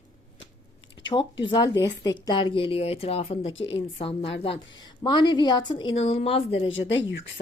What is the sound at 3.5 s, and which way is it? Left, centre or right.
Speech, left.